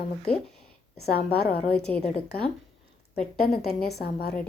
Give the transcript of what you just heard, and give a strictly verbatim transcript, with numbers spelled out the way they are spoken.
നമുക്ക് സാമ്പാർ വറവ് ചെയ്തെടുക്കാം. പെട്ടെന്ന് തന്നെ സാമ്പാർ റെഡി.